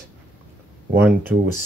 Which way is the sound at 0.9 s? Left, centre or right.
Centre.